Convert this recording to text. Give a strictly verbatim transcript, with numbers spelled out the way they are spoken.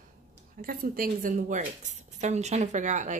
I got some things in the works. So I'm trying to figure out like